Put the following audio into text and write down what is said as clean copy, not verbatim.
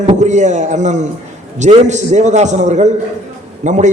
அன்புக்குரிய அண்ணன் ஜேம்ஸ் தேவதாசன் அவர்கள் நம்முடைய.